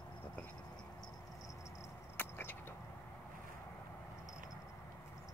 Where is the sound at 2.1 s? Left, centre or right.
Left.